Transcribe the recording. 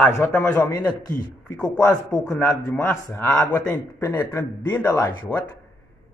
Lajota é mais ou menos aqui. Ficou quase pouco nada de massa. A água tem penetrando dentro da lajota.